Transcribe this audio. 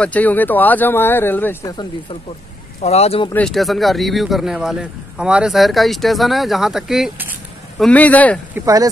अच्छे ही होंगे। तो आज हम आए रेलवे स्टेशन बीसलपुर और आज हम अपने स्टेशन का रिव्यू करने वाले हैं। हमारे शहर का स्टेशन है, जहां तक की उम्मीद है कि पहले